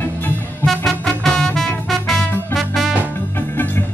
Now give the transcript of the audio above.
(no speech)